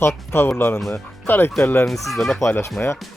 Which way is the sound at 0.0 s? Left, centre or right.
Left.